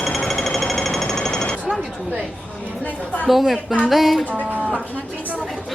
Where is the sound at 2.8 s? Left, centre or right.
Left.